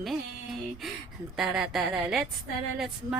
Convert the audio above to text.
Tara, tara, let's, tara, let's.